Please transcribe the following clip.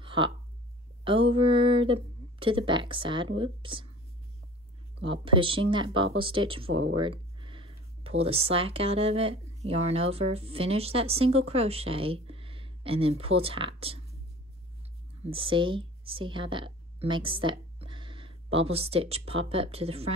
Hop over to the back side, whoops, while pushing that bobble stitch forward. Pull the slack out of it, yarn over, finish that single crochet, and then pull tight. And see how that makes that bobble stitch pop up to the front?